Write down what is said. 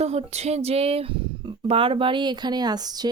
হচ্ছে যে বারবারই এখানে আসছে।